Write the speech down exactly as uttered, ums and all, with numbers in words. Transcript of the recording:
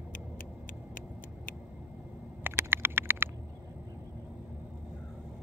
(no speech)